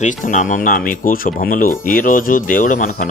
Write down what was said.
క్రీస్తు నామమున మీకు శుభములు. ఈరోజు దేవుడు మనకు